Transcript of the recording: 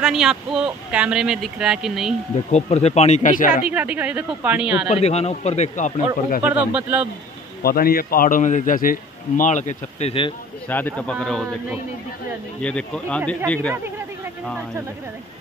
पता नहीं आपको कैमरे में दिख रहा है कि नहीं। देखो ऊपर से पानी कैसे आ रहा है। दिख रहा है, देखो पानी आ रहा है। ऊपर दिखाना, ऊपर देख आपने, ऊपर कैसे तो मतलब पता नहीं ये पहाड़ों में जैसे माल के छत्ते से शायद टपक रहे हो। देखो नहीं, दिख रहा नहीं। ये देखो, हाँ दिख रहा। हाँ, अच्छा लग रहा है।